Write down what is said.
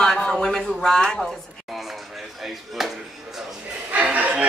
For women who ride because Going on, man? It's Ace Boogie.